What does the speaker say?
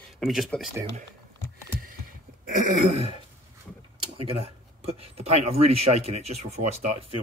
Let me just put this down. I'm going to put the paint, I've really shaken it just before I started filming.